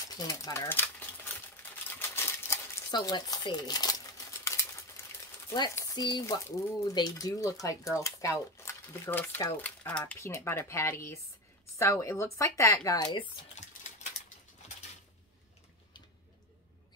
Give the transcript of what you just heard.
Peanut butter. So let's see. Let's see what, ooh, they do look like Girl Scout, the Girl Scout peanut butter patties. So it looks like that, guys.